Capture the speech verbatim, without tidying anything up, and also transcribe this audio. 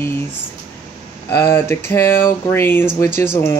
Uh, the kale greens, which is on.